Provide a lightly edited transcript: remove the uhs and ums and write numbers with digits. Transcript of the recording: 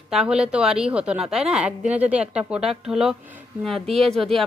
তাহলে তো আরই হতো না, তাই না? একদিনে যদি একটা প্রোডাক্ট হলো দিয়ে যদি।